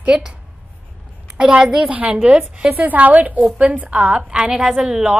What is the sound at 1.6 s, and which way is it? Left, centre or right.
Speech, centre.